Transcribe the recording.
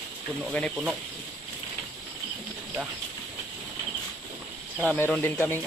Puno gani puno. Meron din kaming